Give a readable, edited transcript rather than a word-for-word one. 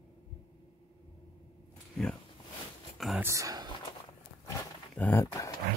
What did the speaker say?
Yeah, that's that.